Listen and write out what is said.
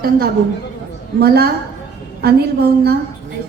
Button दाबून मला, अनिल भाऊंना.